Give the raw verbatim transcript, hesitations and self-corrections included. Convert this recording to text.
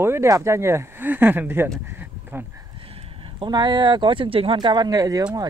Tối đẹp cho anh nhỉ. Điện. Còn hôm nay có chương trình hoan ca văn nghệ gì không hả?